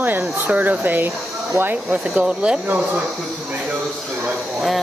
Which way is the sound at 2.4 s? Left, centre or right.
Right.